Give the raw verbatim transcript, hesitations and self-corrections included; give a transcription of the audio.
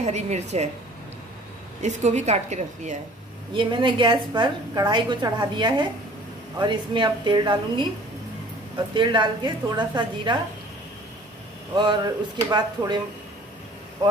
हरी मिर्च है, इसको भी काट के रख लिया है। ये मैंने गैस पर कढ़ाई को चढ़ा दिया है और इसमें अब तेल डालूंगी और तेल डाल के थोड़ा सा जीरा और उसके बाद थोड़े।